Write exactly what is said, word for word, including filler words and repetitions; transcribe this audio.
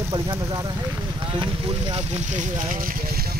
बढ़िया नज़ारा है, स्विमिंग पूल में आप घूमते हुए आए हैं।